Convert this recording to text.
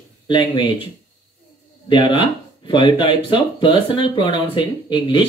Language. There are five types of personal pronouns in English.